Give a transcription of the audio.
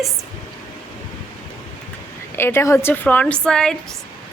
এটা হচ্ছে front side.